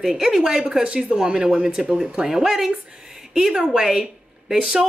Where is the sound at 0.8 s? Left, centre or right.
Right.